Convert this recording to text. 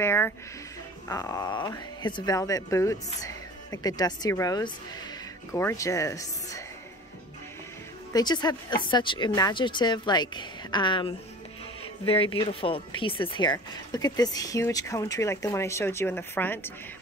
Bear. Oh, his velvet boots, like the dusty rose. Gorgeous. They just have such imaginative, like, very beautiful pieces here. Look at this huge cone tree like the one I showed you in the front.